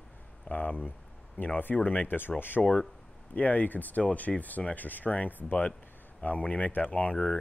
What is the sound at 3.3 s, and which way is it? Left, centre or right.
Speech, left.